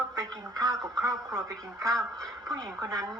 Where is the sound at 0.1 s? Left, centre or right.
Right.